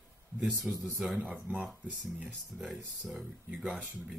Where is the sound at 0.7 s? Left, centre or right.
Right.